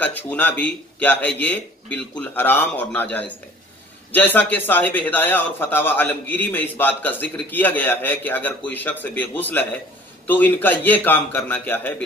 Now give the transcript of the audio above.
का छूना भी क्या है, ये बिल्कुल हराम और नाजायज है। जैसा कि साहिब हिदाया और फतावा आलमगीरी में इस बात का जिक्र किया गया है कि अगर कोई शख्स बेगुस्ल है तो इनका ये काम करना क्या है,